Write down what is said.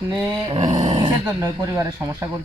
আপনি কিসের জন্য ওই পরিবারের সমস্যা করছেন?